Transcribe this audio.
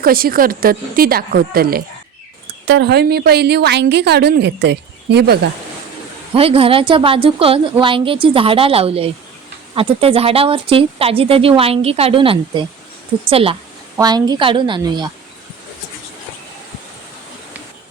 कशी करतत ती दाखवतले. तर हय मी पहिली वांगी काढून घेतोय. हे बघा, हय घराच्या बाजूकच वांग्याची झाडा लावलंय. आता त्या झाडावरची ताजी ताजी वांगी काढून आणते. तर चला वांगी काढून आणूया.